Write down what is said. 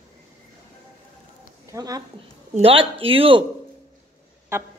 Come up. Not you. Up.